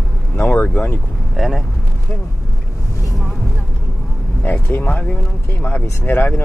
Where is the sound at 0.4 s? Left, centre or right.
Left.